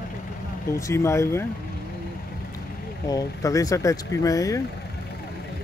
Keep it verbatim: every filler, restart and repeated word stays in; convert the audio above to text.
तो उसी में आए हुए हैं और तिरसठ एच पी में है ये।